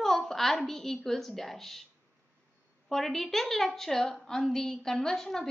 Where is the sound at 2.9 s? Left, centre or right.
Centre.